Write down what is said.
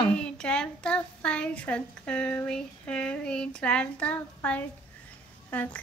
Drive the fire truck, hurry, hurry, drive the fire truck.